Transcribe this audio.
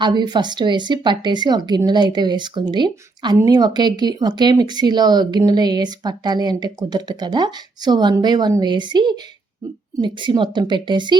అవి ఫస్ట్ వేసి పట్టేసి ఒక గిన్నెలో అయితే వేసుకుంది. అన్నీ ఒకే మిక్సీలో గిన్నెలో వేసి పట్టాలి అంటే కుదరదు కదా. So one by one వేసి మిక్సీ మొత్తం పెట్టేసి.